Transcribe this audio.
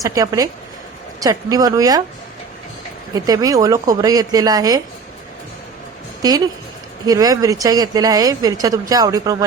साठी आपण एक चटणी बनवूया. इथे मी ओलं खोबरं घेतलेलं आहे, 3 हिरव्या मिरच्या घेतलेल्या आहे. मिरच्या तुमच्या आवडीप्रमाणे.